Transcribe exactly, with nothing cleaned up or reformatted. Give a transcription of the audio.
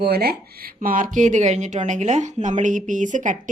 പോലെ മാർക്ക് ചെയ്ത് കഴിഞ്ഞിട്ടുണ്ടെങ്കിൽ നമ്മൾ ഈ പീസ് കട്ട്.